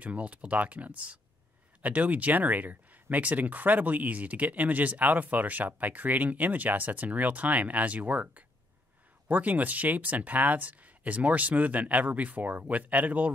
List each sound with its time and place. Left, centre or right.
0.0 s speech: right